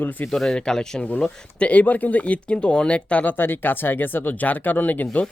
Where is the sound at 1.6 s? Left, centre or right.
Left.